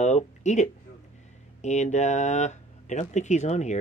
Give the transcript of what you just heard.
Eat it. And I don't think he's on here.